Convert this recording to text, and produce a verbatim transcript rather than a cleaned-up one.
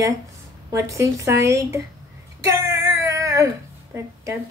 What's inside? Grrr! But